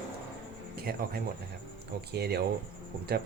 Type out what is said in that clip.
แคะออกให้หมดนะครับ โอเค เดี๋ยวผมจะ